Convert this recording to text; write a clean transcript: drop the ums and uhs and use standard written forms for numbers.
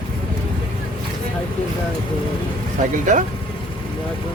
সাইকেলটা।